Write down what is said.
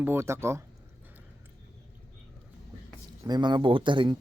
Bota ko. May mga bota rin.